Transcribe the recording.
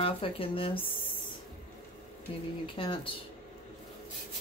Graphic in this. Maybe you can't.